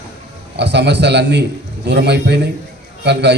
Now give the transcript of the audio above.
ఆ సమస్యలన్నీ దూరం అయిపోయినాయి. కనుక.